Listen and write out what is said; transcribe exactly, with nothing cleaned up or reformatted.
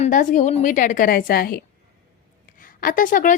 अंदाज घेऊन मीठ ॲड करायचं आहे. आता सगळं.